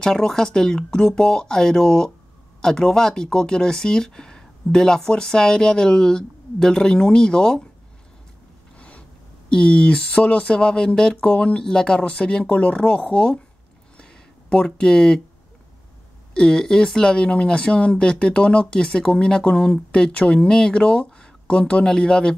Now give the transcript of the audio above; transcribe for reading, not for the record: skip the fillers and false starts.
Rojas del grupo acrobático, quiero decir, de la Fuerza Aérea del Reino Unido, y solo se va a vender con la carrocería en color rojo porque es la denominación de este tono que se combina con un techo en negro con tonalidades.